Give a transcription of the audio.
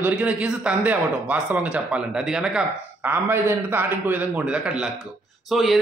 దొరికిన కీసు తందే అవ్వటం వాస్తవంగా చెప్పాలంటే. అది కనుక ఆ అమ్మాయి ఏంటంటే ఆట ఇంకో విధంగా ఉండేది, అక్కడ లక్. సో.